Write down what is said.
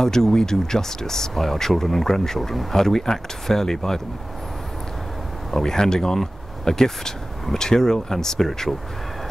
How do we do justice by our children and grandchildren? How do we act fairly by them? Are we handing on a gift, material and spiritual,